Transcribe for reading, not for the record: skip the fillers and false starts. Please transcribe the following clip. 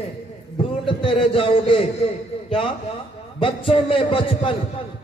ढूंढते रह जाओगे। क्या? बच्चों में बचपन।